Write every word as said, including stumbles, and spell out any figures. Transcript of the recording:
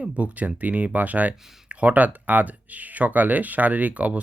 ভুগছেন। তিনি বাসায় হঠাৎ আজ সকালে শারীরিক অবস্থা।